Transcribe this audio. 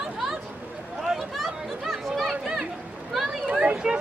Hold, hold! Look up, look up, Sinead, you! Marley, you!